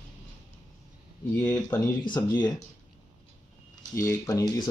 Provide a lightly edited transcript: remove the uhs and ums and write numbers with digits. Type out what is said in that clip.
ये पनीर की सब्ज़ी है, ये एक पनीर की।